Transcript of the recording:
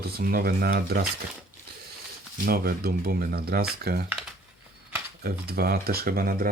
To są nowe na draskę. Nowe Dumbumy na draskę. F2 też chyba na draskę.